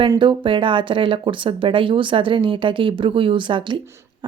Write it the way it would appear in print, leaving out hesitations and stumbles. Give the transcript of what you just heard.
ಬೇಡ, ಆ ಥರ ಎಲ್ಲ ಕೊಡ್ಸೋದು ಬೇಡ. ಯೂಸ್ ಆದರೆ ನೀಟಾಗಿ ಇಬ್ರಿಗೂ ಯೂಸ್ ಆಗಲಿ.